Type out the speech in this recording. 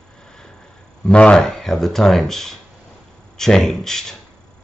My, have the times changed.